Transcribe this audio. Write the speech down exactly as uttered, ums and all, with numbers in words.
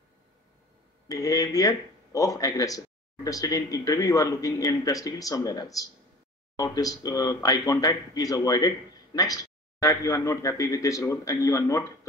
Behavior of aggressive. Interested in interview, you are looking interested in somewhere else. About this uh, eye contact, please avoid it. Next, that you are not happy with this role and you are not.